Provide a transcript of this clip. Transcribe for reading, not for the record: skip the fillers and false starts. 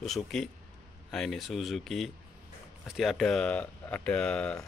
Suzuki. Nah, ini Suzuki pasti ada.